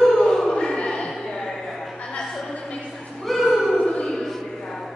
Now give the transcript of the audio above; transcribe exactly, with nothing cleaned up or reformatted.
Go ahead. Yeah, yeah, yeah. And that totally makes sense because she can tell you. Exactly.